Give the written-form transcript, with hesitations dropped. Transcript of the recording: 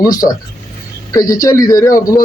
Olursak, PKK lideri Abdullah.